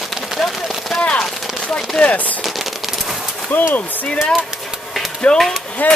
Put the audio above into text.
You dump it fast, just like this. Boom, see that? Don't